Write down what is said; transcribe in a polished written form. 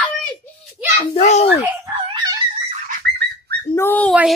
Yes! No! No, I.